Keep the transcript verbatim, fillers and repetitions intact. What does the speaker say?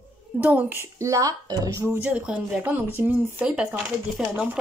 Donc là, euh, je vais vous dire des programmes de vacances. Donc j'ai mis une feuille parce qu'en fait j'ai fait un emploi.